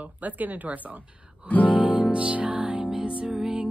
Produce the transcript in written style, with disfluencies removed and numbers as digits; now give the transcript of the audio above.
Let's get into our song. Wind chime is ringing.